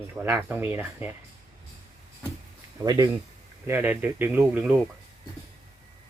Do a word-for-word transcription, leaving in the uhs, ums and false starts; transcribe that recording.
หัวลากต้องมีนะเนี่ย เอาไว้ดึงเรียกอะไรดึงลูกดึงลูก